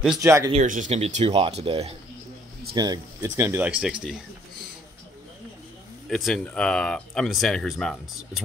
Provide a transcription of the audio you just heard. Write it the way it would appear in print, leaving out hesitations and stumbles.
This jacket here is just gonna be too hot today. It's gonna be like 60. It's in, I'm in the Santa Cruz Mountains. It's